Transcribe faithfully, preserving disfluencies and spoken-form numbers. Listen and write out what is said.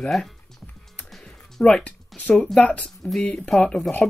There. Right, so that's the part of the hobby.